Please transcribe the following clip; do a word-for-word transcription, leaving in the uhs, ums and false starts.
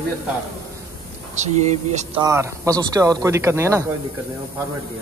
अच्छा ये भी तार, बस उसके और कोई दिक्कत नहीं है ना? कोई दिक्कत नहीं, फॉर्मेट।